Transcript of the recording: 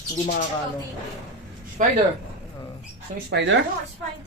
Hindi makakaano. Spider. So, spider? No, spider.